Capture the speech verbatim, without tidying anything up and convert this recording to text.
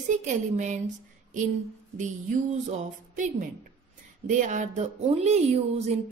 Basic elements in the use of pigment. They are the only use in